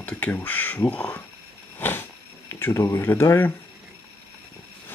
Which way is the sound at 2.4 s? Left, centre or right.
Left.